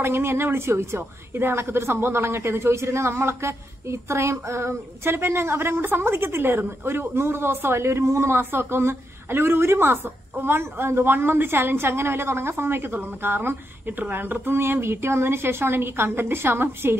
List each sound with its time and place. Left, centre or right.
0.0 s a woman's voice: right